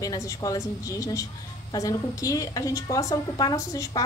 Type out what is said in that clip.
Nas escolas indígenas, fazendo com que a gente possa ocupar nossos espaços.